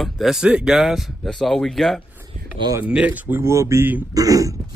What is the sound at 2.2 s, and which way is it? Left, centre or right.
Speech, centre.